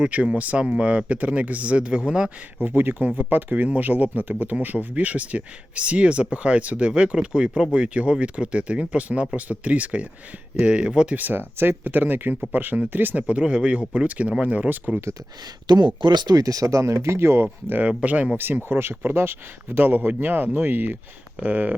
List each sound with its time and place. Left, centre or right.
0.0 s speech: right
2.6 s speech: right; by 11.2 s centre
11.2 s speech: right
16.6 s speech: right
17.4 s speech: right
17.8 s speech: right
18.3 s speech: right
21.4 s speech: right